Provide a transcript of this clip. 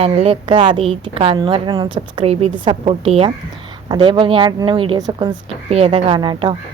ചാനലൊക്കെ ആദ്യമായിട്ട് കാണുന്നവരുണ്ടെങ്കിൽ സബ്സ്ക്രൈബ് ചെയ്ത് സപ്പോർട്ട് ചെയ്യുക. അതേപോലെ ഞാൻ ഇടുന്ന വീഡിയോസൊക്കെ ഒന്ന് സ്കിപ്പ് ചെയ്യാതെ കാണാം കേട്ടോ.